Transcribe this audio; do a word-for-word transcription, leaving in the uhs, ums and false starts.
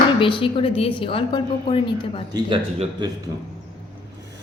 বেশি করে দিয়েছি, অল্প অল্প করে নিতে পারতে। ঠিক আছে, যথেষ্ট।